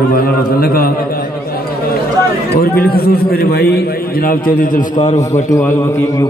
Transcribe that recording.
والا نا تعلق آ۔ اور بالخصوص میرے بھائی جناب چوہدری ذوالفقار عرف بٹو آل مقیم یو۔